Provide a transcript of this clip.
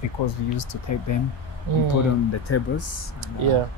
Because we used to take them and put on the tables. And,